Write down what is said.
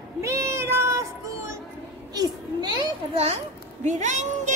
मेरा स्कूल, इसमें रंग बिरंगे।